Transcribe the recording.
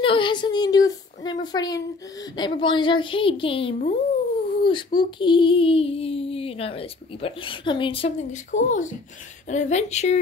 No, it has something to do with Nightmare Freddy and Nightmare Bonnie's arcade game. Ooh, spooky. Not really spooky, but I mean, something is cool. An adventure.